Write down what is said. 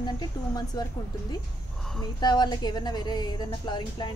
అంటే 2 మంత్స్ వరకు ఉంటుంది. మిగతా వాళ్ళకి ఏమైనా వేరే ఏదైనా ఫ్లవరింగ్ ప్లాంట్.